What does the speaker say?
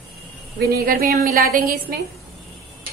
Vinegar भी हम मिला देंगे इसमें।